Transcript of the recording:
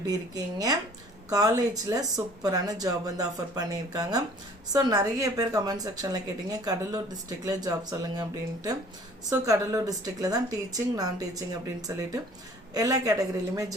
எப்படி இருக்கீங்க? காலேஜில் சூப்பரான ஜாப் வந்து ஆஃபர் பண்ணியிருக்காங்க. ஸோ நிறைய பேர் கமெண்ட் செக்ஷனில் கேட்டீங்க, கடலூர் டிஸ்ட்ரிக்டில் ஜாப் சொல்லுங்கள் அப்படின்ட்டு. ஸோ கடலூர் டிஸ்ட்ரிக்டில் தான் டீச்சிங், நான் டீச்சிங் அப்படின்னு சொல்லிட்டு எல்லா கேட்டகரியிலுமே.